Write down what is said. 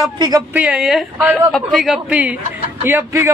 अप्पी गप्पी है ये, अप्पी गप्पी, ये अप्पी।